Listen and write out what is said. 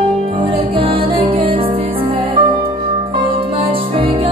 Put a gun against his head, pulled my trigger.